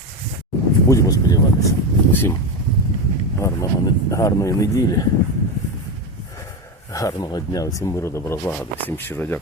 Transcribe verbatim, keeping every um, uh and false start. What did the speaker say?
Будемо сподіватися. Усім гарного, гарної неділі, гарного дня, усім миру, добра, злагоди, всім щиро дякую.